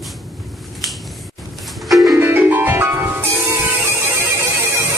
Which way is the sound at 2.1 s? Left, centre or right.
Right.